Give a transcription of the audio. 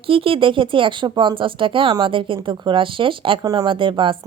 কি কি দেখেছি 150 টাকায় আমাদের কিন্তু ঘোরা শেষ। এখন আমাদের বাস।